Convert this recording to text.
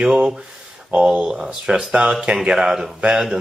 All stressed out, can't get out of bed.